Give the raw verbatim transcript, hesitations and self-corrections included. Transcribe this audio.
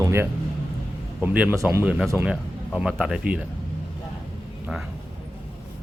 รงเนี้ย ผมเรียนมาสองหมื่นนะทรงเนี้ยเอามาตัดให้พี่เนี่ย นะ